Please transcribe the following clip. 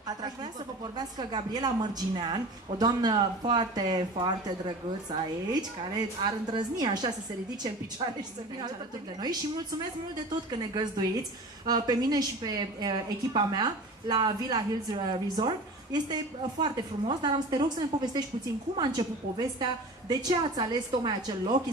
Aș vrea să vă vorbească Gabriela Mărginean, o doamnă foarte, foarte drăguță aici, care ar îndrăzni așa să se ridice în picioare și să vină alături de noi și mulțumesc mult de tot că ne găzduiți pe mine și pe echipa mea la Villa Hills Resort. Este foarte frumos, dar am să te rog să ne povestești puțin cum a început povestea, de ce ați ales tocmai acel loc.